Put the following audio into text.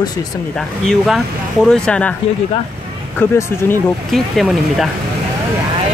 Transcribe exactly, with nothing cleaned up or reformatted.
수 있습니다. 이유가 오르지 않아 여기가 급여 수준이 높기 때문입니다.